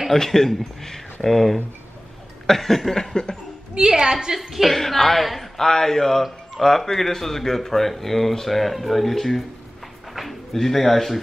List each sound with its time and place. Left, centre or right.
0.1 s speech: centre
3.7 s a woman's voice: centre
4.4 s speech: centre
4.6 s speech: centre
5.6 s speech: centre